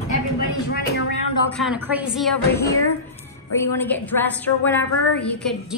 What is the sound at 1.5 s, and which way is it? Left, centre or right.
Speech, centre.